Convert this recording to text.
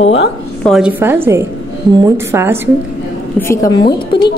Pode fazer. Muito fácil e fica muito bonitinho.